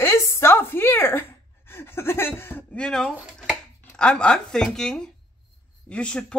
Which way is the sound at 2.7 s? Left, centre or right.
Centre.